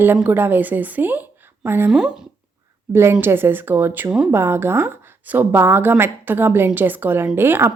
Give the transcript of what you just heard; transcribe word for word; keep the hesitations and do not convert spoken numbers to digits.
బెల్లం కూడా వేసేసి మనము బ్లెండ్ చేసేసుకోవచ్చు బాగా. సో బాగా మెత్తగా బ్లెండ్ చేసుకోవాలండి.